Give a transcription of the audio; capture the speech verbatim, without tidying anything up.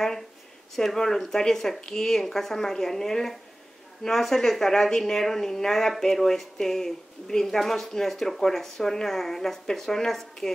Ser voluntarias aquí en Casa Marianella. No se les dará dinero ni nada, pero este brindamos nuestro corazón a las personas que